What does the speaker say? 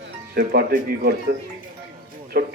সে party কি করছে? ছোট্ট।